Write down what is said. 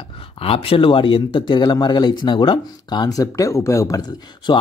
ఆప్షన్లు వాడు ఎంత తిరగల మరగల ఇచ్చినా కూడా కాన్సెప్టే ఉపయోగపడుతుంది. సో